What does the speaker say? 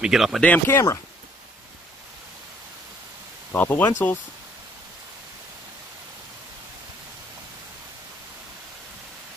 Me get off my damn camera. Papa Wenzel's.